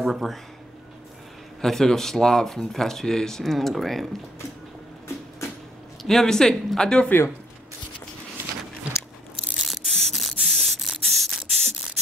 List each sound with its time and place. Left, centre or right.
0.0 s speech: centre
1.6 s speech: centre
6.0 s speech: centre
9.6 s spray: centre